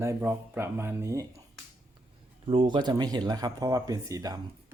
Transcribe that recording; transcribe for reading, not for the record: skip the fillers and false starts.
ได้บล็อกประมาณนี้ รูก็จะไม่เห็นแล้วครับ เพราะว่าเป็นสีดำ